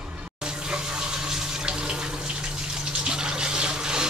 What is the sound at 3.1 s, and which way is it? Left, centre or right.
Water, centre.